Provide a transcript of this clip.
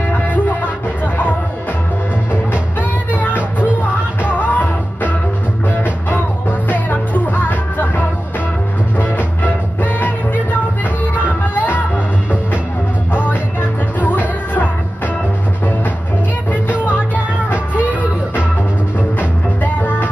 I'm too hot to hold. Baby, I'm too hot to hold. Oh, I said I'm too hot to hold. Man, if you don't believe I'm a lover, all you got to do is try. If you do, I guarantee you that I.